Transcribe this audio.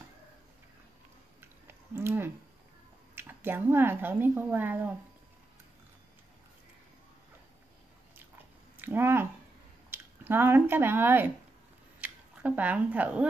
Hấp dẫn quá, thử miếng khổ qua luôn. Ngon, ngon lắm các bạn ơi. Các bạn thử.